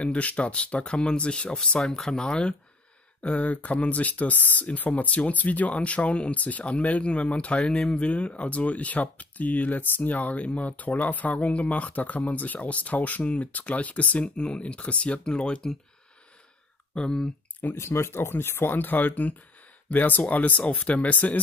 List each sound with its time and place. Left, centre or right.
0.0 s speech: left
16.9 s speech: centre
17.7 s speech: left